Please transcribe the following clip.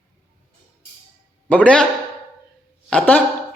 बबड्या आता.